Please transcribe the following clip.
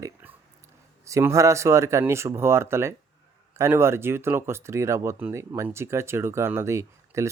సింహరాశి వారికి అన్ని శుభవార్తలే. కానీ వారి జీవితంలో ఒక స్త్రీ రాబోతుంది. మంచిగా చెడుగా అన్నది తెలుసు.